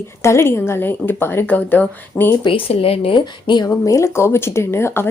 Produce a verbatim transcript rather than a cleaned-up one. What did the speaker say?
தள்ளடி அங்கால. இங்க பாரு கௌதம், நீ பேசலன்னு நீ அவன் மேல கோபிச்சிட்டேன்னு அவ.